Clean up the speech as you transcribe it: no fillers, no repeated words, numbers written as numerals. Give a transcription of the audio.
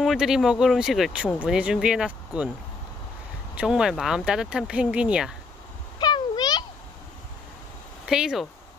동물들이 먹을 음식을 충분히 준비해놨군. 정말 마음 따뜻한 펭귄이야. 펭귄? 페이소.